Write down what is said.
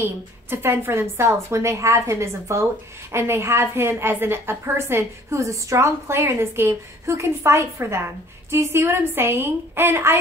To fend for themselves when they have him as a vote and they have him as a person who is a strong player in this game who can fight for them. Do you see what I'm saying? And I